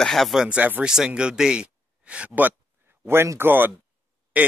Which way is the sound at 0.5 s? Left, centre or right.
Right.